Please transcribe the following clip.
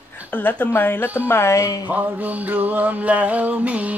แล้วทำไมแล้วทำไม พอรวมๆแล้วมี